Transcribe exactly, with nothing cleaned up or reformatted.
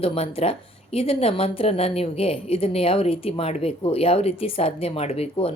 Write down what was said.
ಮಂತ್ರ. ಇದನ್ನು ಮಂತ್ರನ ನಿಮಗೆ ಇದನ್ನು ಯಾವ ರೀತಿ ಮಾಡಬೇಕು, ಯಾವ ರೀತಿ ಸಾಧನೆ ಮಾಡಬೇಕು.